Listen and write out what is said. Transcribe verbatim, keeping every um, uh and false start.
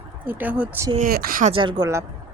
এটা হচ্ছে হাজার গোলাপ।